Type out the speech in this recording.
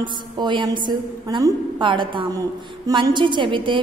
Poems మనం పాడతాము. మంచి చెబితే.